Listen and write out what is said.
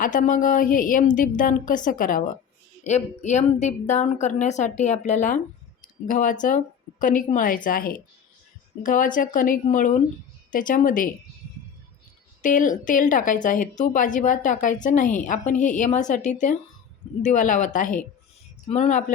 आता मग हे यमदीपदान कसं करावं? यमदीपदान करण्यासाठी आपल्याला गव्हाचं कणिक मळायचं आहे. गव्हाचं कणिक मळून त्याच्यामध्ये तेल टाकायचं आहे. तूप अजिबात टाकायचं नाही. आपण हे यमासाठी त्या दिवा लावत आहे म्हणून आपल्या.